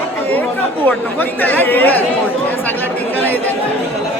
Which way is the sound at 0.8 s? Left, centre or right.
Centre.